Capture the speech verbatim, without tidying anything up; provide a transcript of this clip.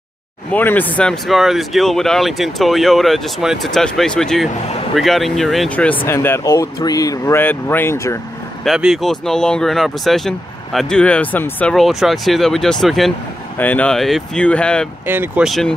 Morning, Mister Samscar. This is Gil with Arlington Toyota. Just wanted to touch base with you regarding your interest in that oh three Red Ranger. That vehicle is no longer in our possession. I do have some several trucks here that we just took in, and uh, if you have any question,